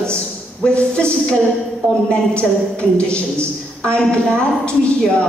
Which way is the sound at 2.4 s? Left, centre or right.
Left.